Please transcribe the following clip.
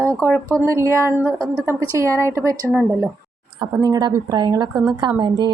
കുഴപ്പമൊന്നുമില്ല എന്ന് നമുക്ക് ചെയ്യാനായിട്ട് പറ്റുന്നുണ്ടല്ലോ. അപ്പം നിങ്ങളുടെ അഭിപ്രായങ്ങളൊക്കെ ഒന്ന് കമൻറ്റ്.